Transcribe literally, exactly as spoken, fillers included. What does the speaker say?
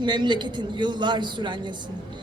Memleketin yıllar süren yasını.